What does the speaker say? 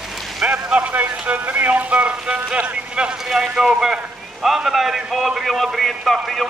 Met nog steeds 316 Wesley Eindhoven aan de leiding voor 383.